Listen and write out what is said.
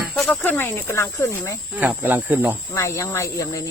เขาก็ขึ้นมาเนี่ยกำลังขึ้นเห็นไหม ครับกำลังขึ้นเนาะ ใหม่ยังใหม่เอี่ยมเลย.